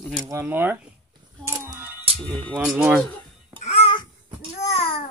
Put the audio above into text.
Need one more? Yeah. Need one more. No.